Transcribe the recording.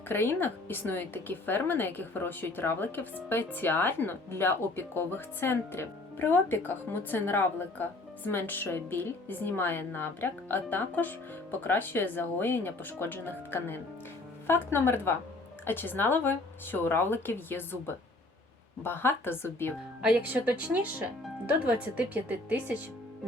Країнах існують такі ферми, на яких вирощують равликів спеціально для опікових центрів. При опіках муцин равлика зменшує біль, знімає набряк, а також покращує загоєння пошкоджених тканин. Факт номер 2. А чи знали ви, що у равликів є зуби? Багато зубів. А якщо точніше, до 25 тисяч.